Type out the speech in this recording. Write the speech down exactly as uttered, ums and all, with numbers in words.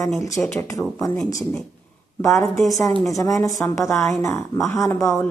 నిలిచేటట్టు రూపొందించింది. భారతదేశానికి నిజమైన సంపద ఆయన మహానుభావులు.